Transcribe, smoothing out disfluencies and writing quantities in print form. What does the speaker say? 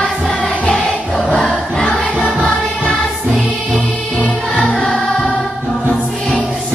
When I hate the world. Now in the morning I sleep alone. Sweet.